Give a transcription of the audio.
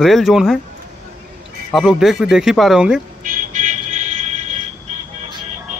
Rail zone है, आप लोग देख ही पा रहे होंगे।